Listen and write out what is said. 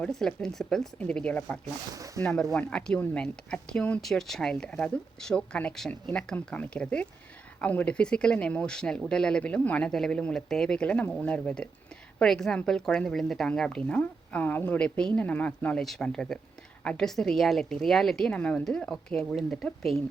சில பிரின்சிபல்ஸ் இந்த வீடியோவில் பார்க்கலாம். Number 1, attunement. Attune your child, அதாவது ஷோ கனெக்ஷன், இணக்கம் காமிக்கிறது. அவங்களுடைய physical and emotional, உடல் அளவிலும் மனதளவிலும் உள்ள தேவைகளை நம்ம உணர்வது. ஃபார் எக்ஸாம்பிள், குழந்தை விழுந்துட்டாங்க அப்படின்னா அவங்களுடைய பெயினை நம்ம அக்னாலேஜ் பண்ணுறது. Address the reality. ரியாலிட்டியை நம்ம வந்து ஓகே விழுந்துட்ட பெயின்.